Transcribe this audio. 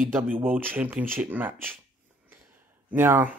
World Championship match. Now,